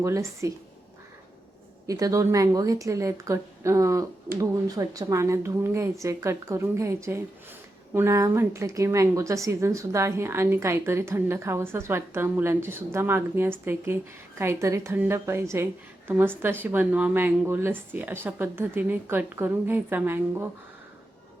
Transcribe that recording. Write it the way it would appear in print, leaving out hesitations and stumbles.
लस्सी. इथं दोन मँगो घेतलेले आहेत, कट धुवून, स्वच्छ पाण्यात धुवून घ्यायचे, कट करून घ्यायचे. उन्हाळा म्हटलं की मँगोचा सीझनसुद्धा आहे आणि काहीतरी थंड खावंसंच वाटतं. मुलांचीसुद्धा मागणी असते की काहीतरी थंड पाहिजे, तर मस्त अशी बनवा मँगो लस्सी. अशा पद्धतीने कट करून घ्यायचा मँगो.